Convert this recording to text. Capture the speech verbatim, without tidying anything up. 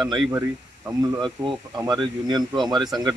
नहीं भरी। हम लोग को, हमारे यूनियन को, हमारे संगठन।